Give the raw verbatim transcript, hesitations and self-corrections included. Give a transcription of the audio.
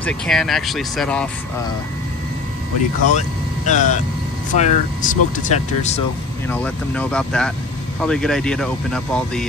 It can actually set off, uh, what do you call it? Uh, fire smoke detectors, so, you know, let them know about that. Probably a good idea to open up all the